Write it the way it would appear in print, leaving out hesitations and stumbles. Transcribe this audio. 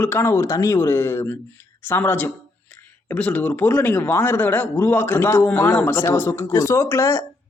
உங்களுக்கான ஒரு தனி ஒரு சாம்ராஜ்யம். எப்படி சொல்கிறது, ஒரு பொருளை நீங்கள் வாங்குறத விட உருவாக்குறது தனித்துவமான மகத்துவம். சொக்குக்கு சோக்கில்.